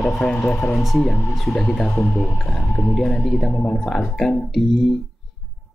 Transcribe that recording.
Referensi yang sudah kita kumpulkan. Kemudian nanti kita memanfaatkan di